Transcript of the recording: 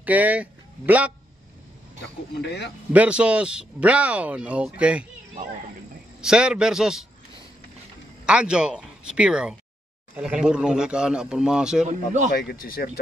Okay. Black versus brown. Okay. Sir versus Anjo Spiro. Burnong ka na pa mga sir. Patay gid si Sir.